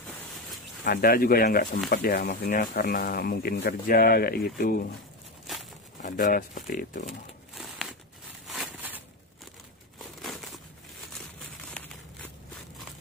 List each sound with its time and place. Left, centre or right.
0.8 s speech: left
5.5 s a sound: centre
6.0 s speech: left
7.5 s crumpling: centre
8.5 s a sound: centre
9.9 s crumpling: centre